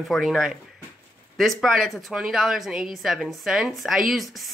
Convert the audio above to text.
49. This brought it to $20.87. I used